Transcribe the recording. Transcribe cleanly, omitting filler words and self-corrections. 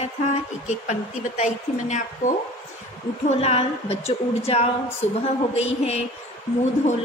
था, एक एक पंक्ति बताई थी मैंने आपको। उठो लाल बच्चों उठ जाओ, सुबह हो गई है, मुंह धो।